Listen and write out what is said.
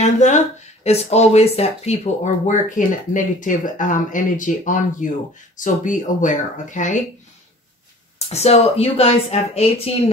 It's always that people are working negative energy on you. So be aware, okay? So you guys have 18,